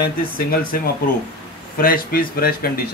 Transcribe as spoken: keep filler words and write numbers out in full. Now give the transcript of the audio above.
पैंतीस, single SIM approve, fresh piece, fresh condition।